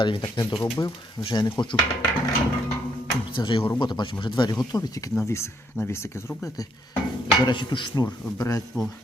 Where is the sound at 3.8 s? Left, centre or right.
Left.